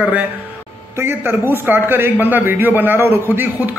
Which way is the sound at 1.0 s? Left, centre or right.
Right.